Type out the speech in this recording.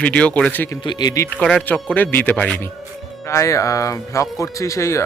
Video করেছি, কিন্তু edit করার চক্করে দিতে পারিনি। প্রায় ভ্লগ করছি সেই।